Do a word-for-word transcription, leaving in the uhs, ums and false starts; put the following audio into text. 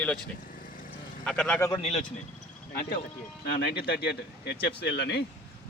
నీళ్ళు వచ్చినాయి. అక్కడ దాకా కూడా నీళ్ళు వచ్చినాయి. అంటే nineteen thirty eight HFCL అని.